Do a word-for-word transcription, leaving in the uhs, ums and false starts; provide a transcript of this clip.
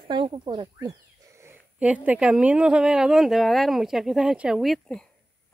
Estanco por aquí. Este camino, a ver a dónde va a dar, muchachos, quizás a Chahuite.